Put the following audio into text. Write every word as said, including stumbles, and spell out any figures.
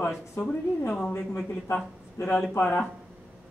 Acho que sobreviveu. Vamos ver como é que ele tá. Esperar ele parar.